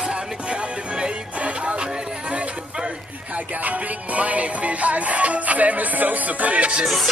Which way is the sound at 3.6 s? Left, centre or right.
Right.